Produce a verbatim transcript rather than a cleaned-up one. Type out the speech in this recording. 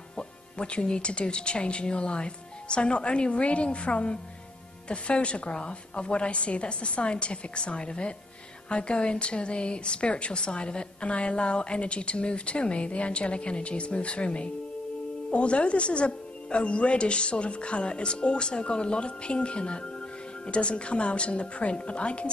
What, what you need to do to change in your life. So I'm not only reading from the photograph of what I see, that's the scientific side of it. I go into the spiritual side of it and I allow energy to move to me, the angelic energies move through me. Although this is a, a reddish sort of color, it's also got a lot of pink in it. It doesn't come out in the print, but I can